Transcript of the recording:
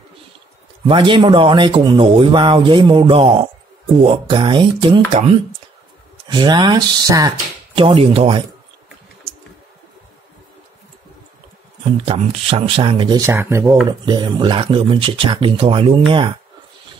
Và dây màu đỏ này cũng nối vào dây màu đỏ của cái chân cắm ra sạc cho điện thoại. Mình cắm sẵn sàng cái dây sạc này vô để một lát nữa mình sẽ sạc điện thoại luôn nha.